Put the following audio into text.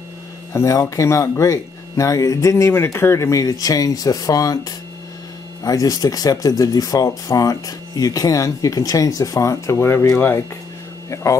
And they all came out great. Now, it didn't even occur to me to change the font. I just accepted the default font. You can change the font to whatever you like. All